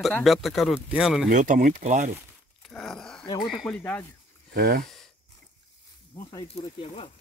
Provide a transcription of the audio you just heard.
Beta-caroteno, né? O meu tá muito claro. Caraca. É outra qualidade. É. Vamos sair por aqui agora?